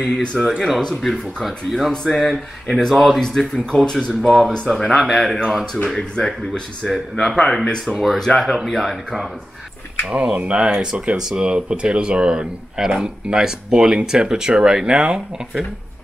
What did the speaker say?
It's a, you know, it's a beautiful country, you know what I'm saying? And there's all these different cultures involved and stuff, and I'm adding on to it exactly what she said. And I probably missed some words. Y'all help me out in the comments. Oh, nice. Okay, so the potatoes are at a nice boiling temperature right now. Okay.